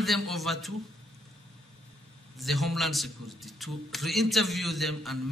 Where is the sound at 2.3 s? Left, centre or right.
Centre.